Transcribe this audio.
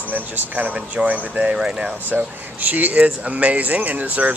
And then just kind of enjoying the day right now. So she is amazing and deserves